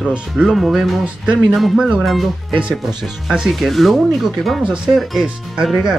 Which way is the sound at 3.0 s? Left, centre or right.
Centre.